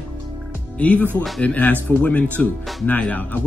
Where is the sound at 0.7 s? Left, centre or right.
Left.